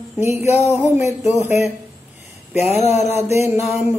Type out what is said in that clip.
निगाहों में तो है, प्यारा राधे नाम।